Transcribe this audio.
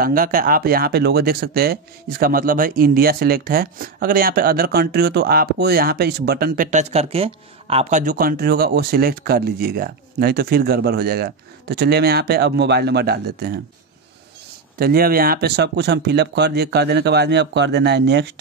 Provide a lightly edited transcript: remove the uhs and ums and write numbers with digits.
तिरंगा का आप यहाँ पे लोगो देख सकते हैं, इसका मतलब है इंडिया सेलेक्ट है। अगर यहाँ पे अदर कंट्री हो तो आपको यहाँ पे इस बटन पे टच करके आपका जो कंट्री होगा वो सिलेक्ट कर लीजिएगा, नहीं तो फिर गड़बड़ हो जाएगा। तो चलिए हम यहाँ पे अब मोबाइल नंबर डाल देते हैं। चलिए अब यहाँ पे सब कुछ हम फिलअप कर दिए। कर देने के बाद में अब कर देना है नेक्स्ट।